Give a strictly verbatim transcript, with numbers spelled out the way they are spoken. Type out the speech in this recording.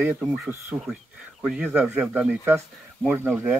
Тому що сухость. Хоч її вже в даний час можна вже.